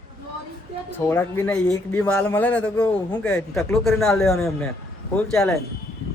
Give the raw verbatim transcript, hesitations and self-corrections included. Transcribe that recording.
થોડાક બી નહીં, એક બી માલ મળે ને તો કહું શું કે ટકલું કરીને આલ દેવાનું એમને. ફૂલ ચેલેન્જ.